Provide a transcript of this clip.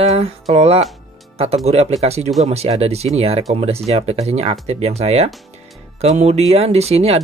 Kelola kategori aplikasi juga masih ada di sini ya. Rekomendasinya aplikasinya aktif yang saya. Kemudian di sini ada